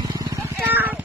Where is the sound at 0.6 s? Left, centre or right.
Right.